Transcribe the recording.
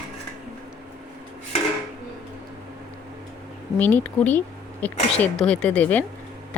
Minute 20 একটু সেদ্ধ হতে দেবেন।